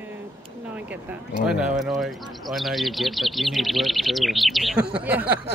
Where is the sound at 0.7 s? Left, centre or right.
Centre.